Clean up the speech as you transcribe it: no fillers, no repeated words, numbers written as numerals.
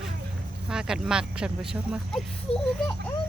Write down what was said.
พากันมักท่านผู้ชมมา I see the